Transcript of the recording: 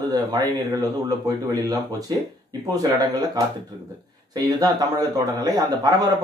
மழை நீர்கள் வந்து உள்ளே போயிட்டு வெளியிலாம் போச்சு. இப்போ சில இடங்கள்ல காத்துட்டு இருக்குது. ஸோ இதுதான் தமிழகத்தோட நிலை. அந்த பரபரப்பு.